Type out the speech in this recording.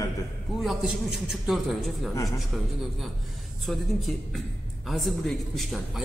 Bu yaklaşık 3,5-4 ay önce falan. 3,5 ay önce, 4 ay. Sonra dedim ki hazır buraya gitmişken.